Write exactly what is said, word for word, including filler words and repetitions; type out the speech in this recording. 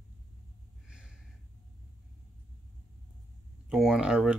The one I really